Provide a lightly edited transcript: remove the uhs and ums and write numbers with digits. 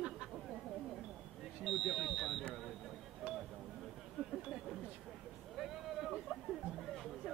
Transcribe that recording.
She would definitely find where I live and like kill my dog. Like,